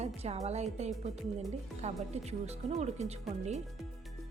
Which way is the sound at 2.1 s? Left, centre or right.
Right.